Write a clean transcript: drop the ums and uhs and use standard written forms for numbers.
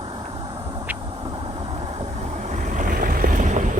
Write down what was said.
(no speech)